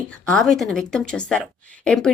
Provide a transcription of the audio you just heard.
ఆవేదన వ్యక్తం చేశారు. ఎంపీ.